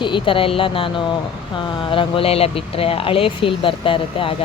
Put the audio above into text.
ಈ ಥರ ಎಲ್ಲ ನಾನು ರಂಗೋಲಿ ಎಲ್ಲ ಬಿಟ್ಟರೆ ಹಳೇ ಫೀಲ್ ಬರ್ತಾ ಇರುತ್ತೆ.